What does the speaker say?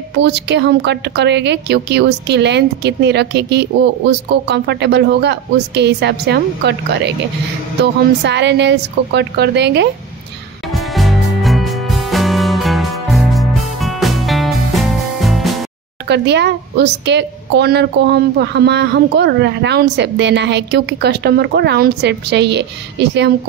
पूछ के हम कट करेंगे क्योंकि उसकी लेंथ कितनी रखेगी वो उसको कंफर्टेबल होगा, उसके हिसाब से हम कट करेंगे। तो हम सारे नेल्स को कट कर देंगे। कर दिया। उसके कॉर्नर को हमको राउंड शेप देना है क्योंकि कस्टमर को राउंड शेप चाहिए, इसलिए हम।